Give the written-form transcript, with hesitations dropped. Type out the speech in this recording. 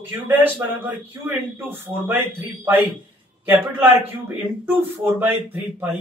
Q dash बराबर Q into 4/3 pi capital R cube into 4/3 pi।